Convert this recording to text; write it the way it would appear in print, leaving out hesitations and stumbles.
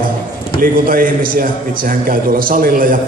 Liikuntaihmisiä, itse hän käy tuolla salilla ja